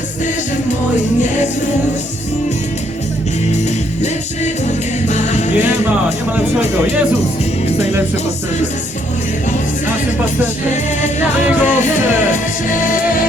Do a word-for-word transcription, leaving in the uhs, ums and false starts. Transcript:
Pasterzem moim Jezus, lepszego nie ma. Nie ma, nie ma lepszego. Jezus jest najlepszym pasterzem. Naszym pasterzem. A my Jego owce.